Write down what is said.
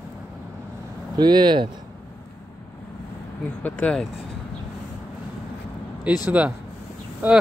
Привет. Не хватает. Иди сюда.